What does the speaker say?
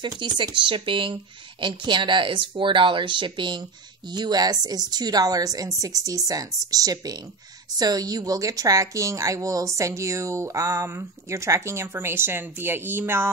56 shipping. In Canada is $4 shipping. US is $2.60 shipping. So you will get tracking. I will send you your tracking information via email.